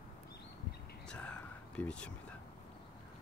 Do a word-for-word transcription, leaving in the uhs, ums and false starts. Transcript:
자, 비비추입니다.